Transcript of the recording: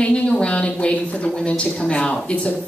Hanging around and waiting for the women to come out. It's a